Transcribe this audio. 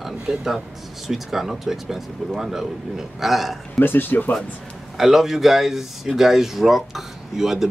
And get that sweet car, not too expensive, but the one that will, you know. Message to your fans. I love you guys. You guys rock. You are the